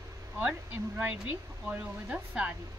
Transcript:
or embroidery all over the saree.